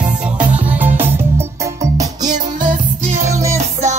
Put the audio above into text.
In the stillness.